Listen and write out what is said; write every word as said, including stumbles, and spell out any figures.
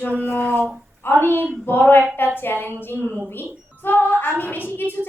জন্য অনেক বড় একটা challenging movie. So আমি বেশি কিছু।